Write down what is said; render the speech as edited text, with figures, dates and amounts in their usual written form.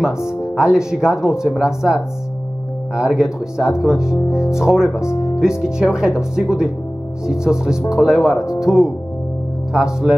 იმას ალეში გადმოვცემ, რასაც არ გეტყვი სათქმელში. ცხოვრებას რისკით შევხედავ სიკვდილი სიცოცხლის მკვლევარად თუ მთას.